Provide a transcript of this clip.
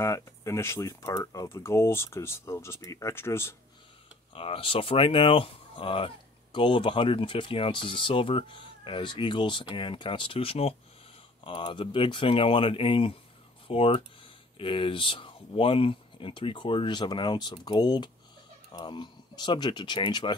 Not initially part of the goals because they'll just be extras. So for right now, goal of 150 ounces of silver as Eagles and Constitutional. The big thing I want to aim for is 1 3/4 of an ounce of gold. Subject to change, but I